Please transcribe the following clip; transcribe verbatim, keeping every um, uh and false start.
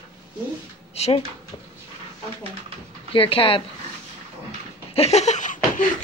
Me? Sure. Okay. Your cab.